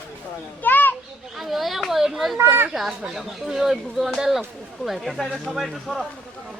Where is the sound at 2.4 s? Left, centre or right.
Right.